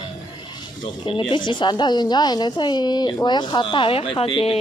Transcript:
Ces nws twb tsis xav nrog yus nyob, nws thiaj ua ib qho tag ib qho ces.